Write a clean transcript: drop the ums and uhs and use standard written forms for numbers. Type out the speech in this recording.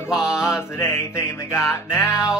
Pause at anything they got now.